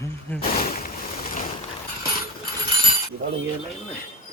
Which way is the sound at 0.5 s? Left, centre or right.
Left.